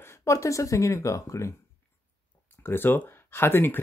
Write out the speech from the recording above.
마르텐사이트 생기니까 그래. 그래서 hardening.